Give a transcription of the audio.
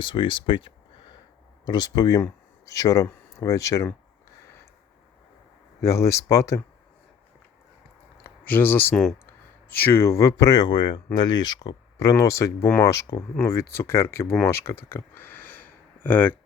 Своїй спить. Розповім, вчора вечором лягли спати. Вже заснув. Чую, випригує на ліжко, приносить бумажку, ну, від цукерки бумажка така.